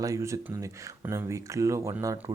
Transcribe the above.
Use అవుతుంది. మనం వీక్లో 1 or 2.